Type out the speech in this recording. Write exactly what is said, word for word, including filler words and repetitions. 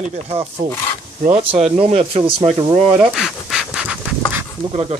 Only about half full. Right, so normally I'd fill the smoker right up. Look what I've got.